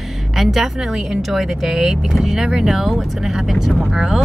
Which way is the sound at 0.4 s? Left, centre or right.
Centre.